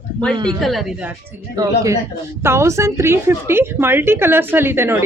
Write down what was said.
Multi colour ಇದೆ actually. Okay, 1350, multi ಕಲರ್ಸಲ್ಲಿ ಇದೆ ನೋಡಿ.